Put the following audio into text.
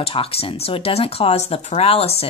Toxin. So it doesn't cause the paralysis.